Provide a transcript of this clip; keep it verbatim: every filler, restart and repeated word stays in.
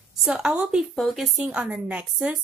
So I will be focusing on the Nexus.